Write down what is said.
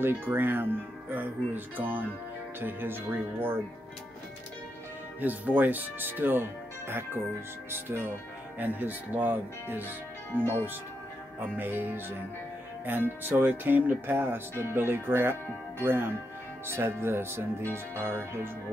Graham, who is gone to his reward, his voice still echoes still, and his love is most amazing. And so it came to pass that Billy Graham said this, and these are his